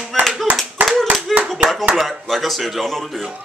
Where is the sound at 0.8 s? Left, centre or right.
Right.